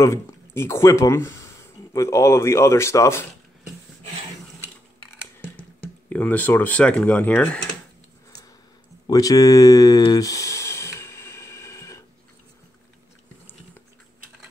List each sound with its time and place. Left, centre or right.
0.6 s speech: left
6.0 s speech: left
9.0 s a sound: left